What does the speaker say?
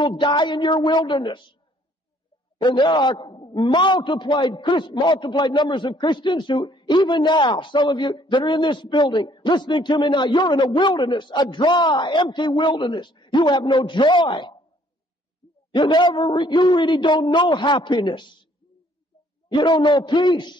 Will die in your wilderness. And there are multiplied numbers of Christians who, even now, some of you that are in this building, listening to me now, you're in a wilderness, a dry, empty wilderness. You have no joy. You really don't know happiness. You don't know peace.